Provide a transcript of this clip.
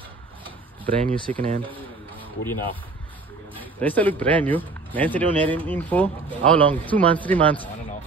Brand new second hand. Good enough. They still look brand new. Man said they only had it in for how long? 2 months, 3 months? I don't know.